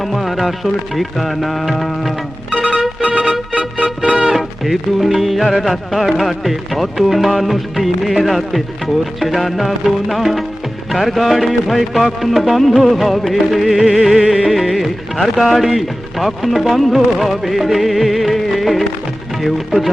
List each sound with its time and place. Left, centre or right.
0.0 s speech: centre
2.5 s music: right
3.8 s music: right
4.3 s speech: centre